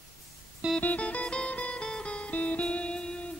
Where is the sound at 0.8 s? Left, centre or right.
Centre.